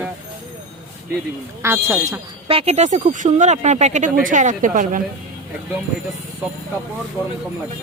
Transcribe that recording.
দিয়ে দিব। আচ্ছা আচ্ছা, প্যাকেট আছে খুব সুন্দর, আপনার প্যাকেটে গুছিয়ে রাখতে পারবেন। একদম এটা সফট কাপড়, গরম কম লাগবে।